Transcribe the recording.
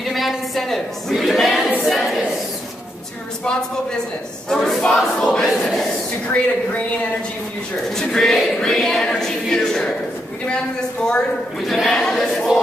We demand incentives. We demand incentives. To responsible business. To responsible business. To create a green energy future. To create a green energy future. We demand that this board. We demand this board.